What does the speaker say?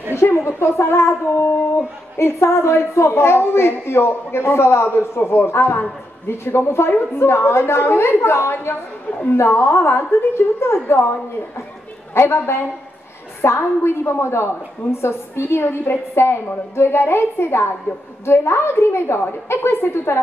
Dicemu che u to salatu, il salato è il suo forte. E u vitti io che il salato è il suo forte. Avanti, dici comu fai u zucu. No, no, mi vergogno. No, avanti, dici, non ti vergogni. E va bene. Sangue di pomodoro, un sospiro di prezzemolo, due carezze d'aglio, due lacrime d'olio. E questa è tutta la